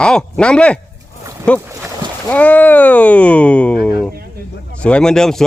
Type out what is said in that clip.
เอานำเลย ปึ๊บ โอ้ สวยเหมือนเดิมสวย